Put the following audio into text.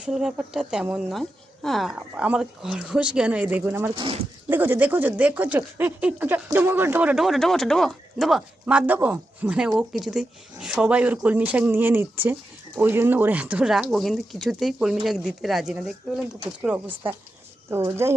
আসল ব্যাপারটা তেমন নয়। হ্যাঁ, আমার খরগোশ কেন, এই দেখুন আমার, দেখেছো দেখেছো দেখেছো, দেবো দেবো দেবো দেবো দেবো দেবো মার দেবো, মানে ও কিছুতেই, সবাই ওর কলমি শাক নিয়ে নিচ্ছে, ওই জন্য ওর এত রাগ, ও কিন্তু কিছুতেই কলমি শাক দিতে রাজি না। দেখতে পেলেন তো পুচকুর অবস্থা। তো যাই।